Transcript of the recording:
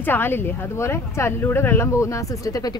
ചാലില്ലേ, അതുപോലെ ചാലിലൂടെ വെള്ളം പോകുന്ന ആ സിസ്റ്റത്തെ പറ്റി.